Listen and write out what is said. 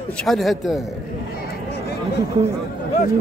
شحال هاد؟